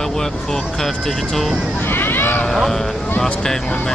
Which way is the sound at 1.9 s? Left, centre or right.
Left.